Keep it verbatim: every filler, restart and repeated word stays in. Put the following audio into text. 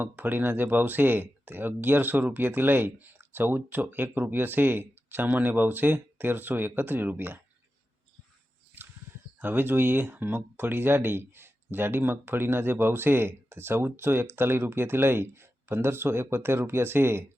મગફળીના જે ભાવ છે તે અગિયારસો રૂપિયાથી લઈ ચૌદસો એક રૂપિયા છે. સામાન્ય ભાવ છે તેરસો એકત્રીસ રૂપિયા. હવે જોઈએ મગફળી જાડી. જાડી મગફળીના જે ભાવ છે તે ચૌદસો એકતાલીસ રૂપિયાથી લઈ પંદરસો એકોતેર રૂપિયા છે.